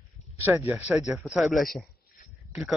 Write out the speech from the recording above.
Wszędzie, wszędzie, po całym lesie. Kilka